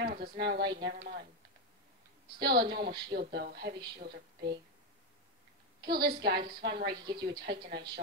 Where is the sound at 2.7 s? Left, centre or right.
Right.